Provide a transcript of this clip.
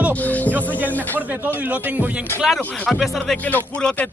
Yo soy el mejor de todo y lo tengo bien claro. A pesar de que lo juro te